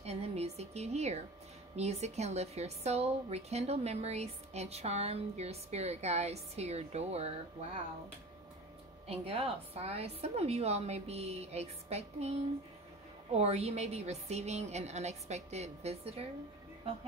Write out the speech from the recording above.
In the music you hear. Music can lift your soul, rekindle memories, and charm your spirit guides to your door. Wow. And go outside. Some of you all may be expecting, or you may be receiving an unexpected visitor. Okay.